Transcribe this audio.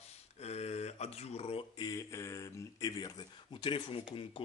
azzurro e verde. Un telefono con un